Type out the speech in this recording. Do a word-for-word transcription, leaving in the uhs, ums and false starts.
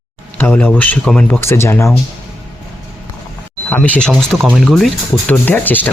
তাহলে অবশ্যই কমেন্ট বক্সে জানাও, আমি সে সমস্ত কমেন্টগুলির উত্তর দেওয়ার চেষ্টা।